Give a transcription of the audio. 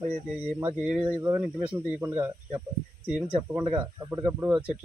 మాకు ఏ విధమైన ఇంటిమేషన్ తీయకుండా, ఏమి చెప్పకుండా అప్పటికప్పుడు చెట్లు.